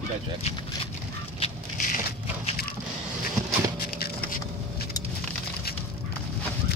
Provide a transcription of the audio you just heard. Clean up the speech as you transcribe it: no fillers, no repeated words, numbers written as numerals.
Good night, Jack.